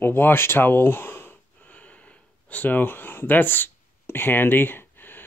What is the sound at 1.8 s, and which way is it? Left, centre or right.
Gasp, left.